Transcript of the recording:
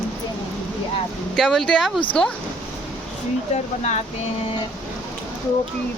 क्या बोलते हैं आप उसको? स्वेटर बनाते हैं, टोपी।